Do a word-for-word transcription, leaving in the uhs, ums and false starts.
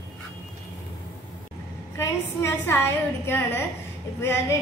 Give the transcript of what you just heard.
Friends, ഞാൻ ചായ കുടിക്കുകയാണ്. ഇപ്പൊ ഞാൻ.